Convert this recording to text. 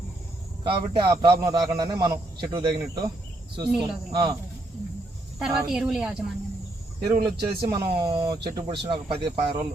కాబట్టి ఆ ప్రాబ్లం రాకుండానే మనం చెట్టు తగినట్టు చూసుకో. తర్వాత ఎరువుల యాజమాన్యం. ఎరువులు వచ్చేసి మనం చెట్టు పొడిచిన ఒక 10-15 రోజులు.